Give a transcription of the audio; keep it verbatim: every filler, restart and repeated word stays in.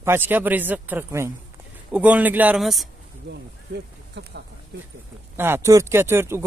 Pachka bir yuz qirq ming. Ugonliklarimiz? Ha, to'rtga to'rt.